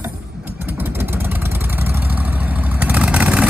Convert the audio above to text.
(no speech)